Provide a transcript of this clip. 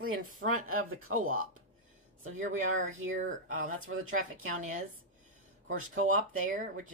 In front of the co-op. So here we are here. That's where the traffic count is. Of course, co-op there, which